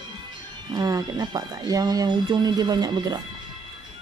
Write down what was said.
Ha, nampak tak? Yang ujung ni dia banyak bergerak.